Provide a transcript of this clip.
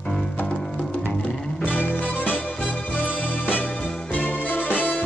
(no speech)